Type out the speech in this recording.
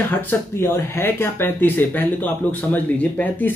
हट सकती है। और है क्या 35A, पहले तो आप लोग समझ लीजिए। 35